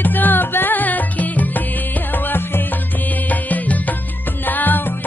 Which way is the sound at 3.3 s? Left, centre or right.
Left.